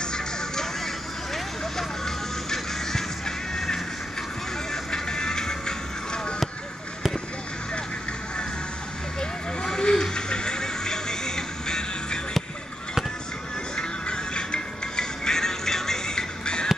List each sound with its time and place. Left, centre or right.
0.0 s music: centre
4.9 s music: centre
9.2 s vehicle: centre
13.7 s music: left